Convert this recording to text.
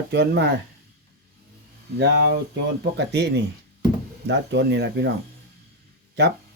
โจนส์มา ดาวโจนส์ปกตินี่ ดาวโจนส์นี่แหละพี่น้อง จับ